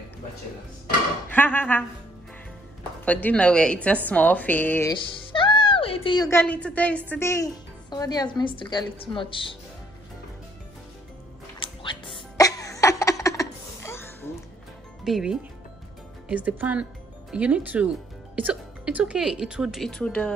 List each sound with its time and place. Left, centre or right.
1.3 s a woman's voice: centre
3.1 s a woman's voice: centre
11.6 s music: centre
12.4 s a sound: centre
15.0 s a woman's voice: centre